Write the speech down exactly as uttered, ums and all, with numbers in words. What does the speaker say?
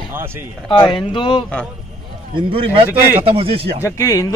हाँ सही है। हाँ, हिंदू हाँ। हिंदू री महत्व खत्म हो जैसी। जबकि हिंदू।